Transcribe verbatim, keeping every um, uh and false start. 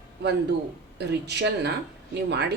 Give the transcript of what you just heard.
ಒಂದು ರಿಚುವಲ್ನ ನೀವು ಮಾಡಿ.